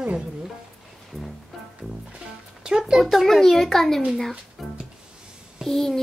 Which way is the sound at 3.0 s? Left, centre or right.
Centre.